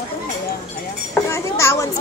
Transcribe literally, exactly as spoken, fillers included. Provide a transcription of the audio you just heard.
No, I think that one's.